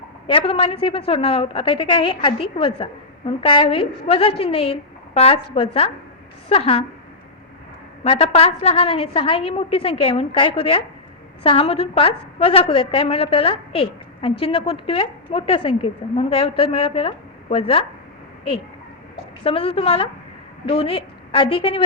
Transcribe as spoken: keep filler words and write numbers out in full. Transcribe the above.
याप्रमाणेच हे पण सोडणार आहोत. आता इथे काय आहे? अधिक वजा, म्हणून काय होईल? वजा चिन्ह येईल. पाच वजा सहा. मग आता पाच लहान आहे, सहा ही मोठी संख्या आहे, म्हणून काय करूया? सहामधून पाच वजा करूयात. काय मिळेल आपल्याला? एक. आणि चिन्ह कोणतं ठेवूया? मोठ्या संख्येचं. म्हणून काय उत्तर मिळेल आपल्याला? वजा एक. समजलं तुम्हाला? दोन्ही अधिक आणि.